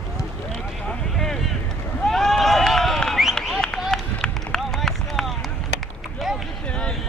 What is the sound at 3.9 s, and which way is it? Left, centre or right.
Run, centre.